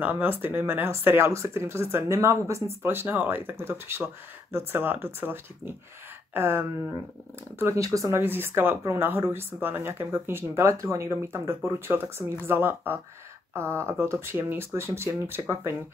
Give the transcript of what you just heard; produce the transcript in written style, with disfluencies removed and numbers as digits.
Známého stejnojmenného seriálu, se kterým to sice nemá vůbec nic společného, ale i tak mi to přišlo docela, docela vtipný. Tuhle knížku jsem navíc získala úplnou náhodou, že jsem byla na nějakém knižním veletrhu a někdo mi ji tam doporučil, tak jsem ji vzala a bylo to příjemný, skutečně příjemný překvapení.